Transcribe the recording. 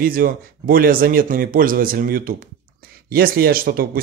Видео более заметными пользователям YouTube. Если я что-то упустил,